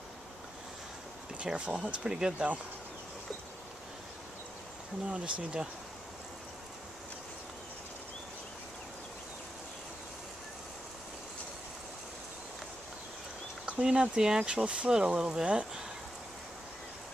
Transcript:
Be careful. That's pretty good though. Now I just need to clean up the actual foot a little bit.